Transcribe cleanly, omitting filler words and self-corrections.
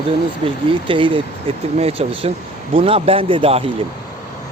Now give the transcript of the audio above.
Aldığınız bilgiyi teyit ettirmeye çalışın. Buna ben de dahilim.